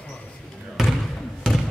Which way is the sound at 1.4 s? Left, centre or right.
Centre.